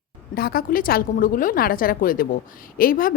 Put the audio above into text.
ঢাকা খুলে চাল কুমড়োগুলো নাড়াচাড়া করে দেবো। এইভাবে।